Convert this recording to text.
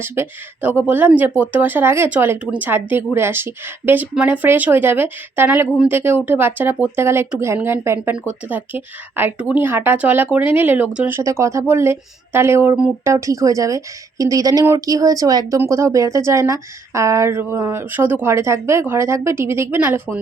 আসবে। তো ওকে বললাম যে পড়তে বসার আগে চল একটুখানি ছাদ দিয়ে ঘুরে আসি, বেশ মানে ফ্রেশ হয়ে যাবে। তা নাহলে ঘুম থেকে উঠে বাচ্চারা পড়তে গেলে একটু ঘ্যান ঘ্যান প্যান প্যান করতে থাকে। আর একটুখানি হাঁটা চলা করে নিলে, লোকজনের সাথে কথা বললে তাহলে ওর মুডটাও ঠিক হয়ে যাবে। কিন্তু ইদানিং ওর কী হয়েছে, ও একদম কোথাও বেরোতে চায় না, আর শুধু ঘরে থাকবে, ঘরে থাকবে, টিভি দেখবে, নাহলে ফোন।